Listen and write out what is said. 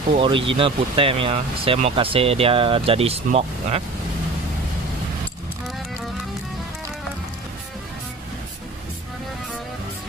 Original putih punya. Saya mau kasih dia jadi smoke. Ha?